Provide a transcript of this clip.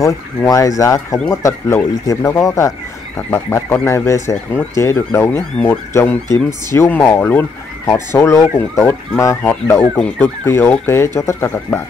Thôi. Ngoài ra không có tật lỗi thêm đâu các bác ạ. Các bác bắt con này về sẽ không có chế được đâu nhé. Một chồng chim siêu mỏ luôn, hót solo cũng tốt mà hót đậu cũng cực kỳ ok cho tất cả các bác.